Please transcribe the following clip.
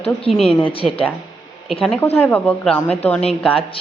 তো কিনে এনেছে এটা। এখানে কোথায় পাবো? গ্রামে তো অনেক গাছ।